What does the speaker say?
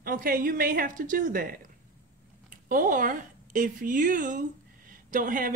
Okay, you may have to do that. Or if you don't have